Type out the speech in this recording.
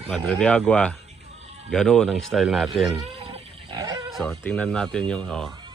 Madre de Agua. Ganoon ang style natin. So, tingnan natin yung oh.